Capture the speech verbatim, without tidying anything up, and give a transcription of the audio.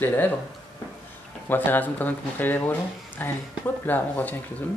Les lèvres. On va faire un zoom quand même pour montrer les lèvres aux gens. Allez, hop là, on revient avec le zoom.